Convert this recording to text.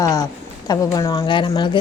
தப்பு பண்ணுவாங்க. நம்மளுக்கு.